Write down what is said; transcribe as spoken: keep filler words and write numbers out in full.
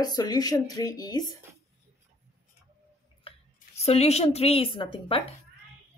Solution three is solution three is nothing but.